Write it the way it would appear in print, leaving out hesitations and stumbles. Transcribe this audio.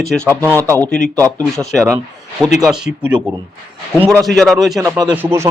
সাবধানতা, অতিরিক্ত আত্মবিশ্বাসে এড়ান। প্রতিকার শিব পুজো করুন। কুম্ভ রাশি যারা রয়েছেন, আপনাদের শুভ।